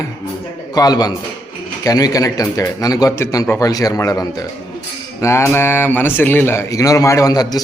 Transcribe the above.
ಕಾಲ್ ಬಂತು, "Can we connect?" ಅಂತೇಳಿ. ನನಗೆ ಗೊತ್ತಿತ್ತು ನನ್ನ ಪ್ರೊಫೈಲ್ ಶೇರ್ ಮಾಡ್ಯಾರ ಅಂತೇಳಿ. ನಾನು ಮನಸ್ಸಿರಲಿಲ್ಲ, ಇಗ್ನೋರ್ ಮಾಡಿ ಒಂದು 10 ದಿವ್ಸ.